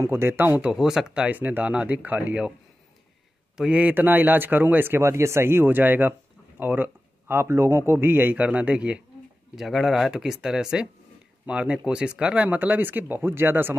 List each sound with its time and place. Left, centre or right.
0.0 s speech: right
0.6 s speech: centre
1.3 s speech: right
3.5 s speech: centre
3.9 s speech: right
9.6 s speech: centre; by 13.7 s right